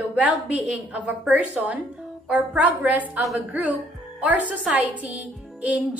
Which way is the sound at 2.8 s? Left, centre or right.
Right.